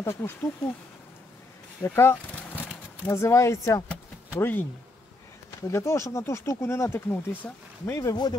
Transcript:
Таку штуку, яка називається роїння. То для того, щоб на ту штуку не натикнутися, ми виводимо.